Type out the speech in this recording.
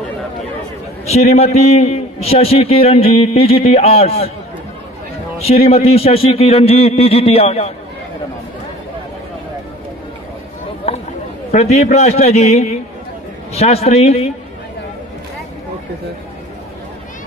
Shrimati Shashi Kiran ji, TGT arts. Shrimati Shashi Kiran ji, TGT arts. Pradeep Rashtra ji Shastri.